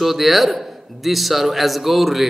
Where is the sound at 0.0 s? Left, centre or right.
Centre.